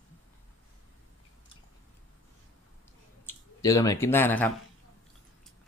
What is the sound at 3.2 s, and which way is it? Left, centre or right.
Speech, centre.